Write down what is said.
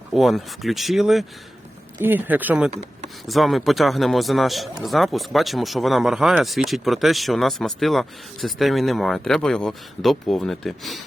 On включили. І якщо ми з вами потягнемо за наш запуск, бачимо, що вона моргає, свідчить про те, що у нас мастила в системі немає. Треба його доповнити.